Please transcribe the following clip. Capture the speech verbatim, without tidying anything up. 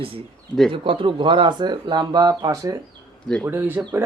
জি। যে কতটুকু ঘর আছে লম্বা পাশে, জি। ওটা হিসাব করে।